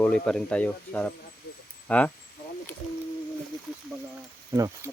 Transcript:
Tuloy pa rin tayo. Sarap. Ha? Marami kasing nag-request ba na Ano?